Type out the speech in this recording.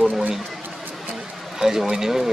មួយហើយជាមួយនេះ។